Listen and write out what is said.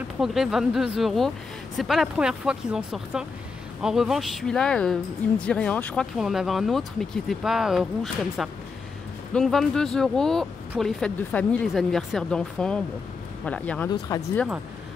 Progrès, 22 €. C'est pas la première fois qu'ils en sortent un. En revanche, celui-là, il me dit rien. Je crois qu'on en avait un autre, mais qui n'était pas rouge comme ça. Donc 22 € pour les fêtes de famille, les anniversaires d'enfants. Bon, voilà, il n'y a rien d'autre à dire.